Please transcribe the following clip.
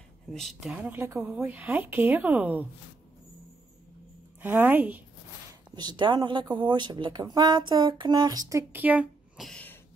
Hebben ze daar nog lekker hooi? Hi kerel. Hi. Hebben ze daar nog lekker hooi? Ze hebben lekker water, knaagstikje.